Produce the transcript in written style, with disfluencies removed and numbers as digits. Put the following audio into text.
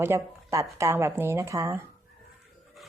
ก็จะตัดกลางแบบนี้นะคะ